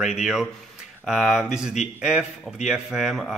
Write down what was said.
Radio. This is the F of the FM.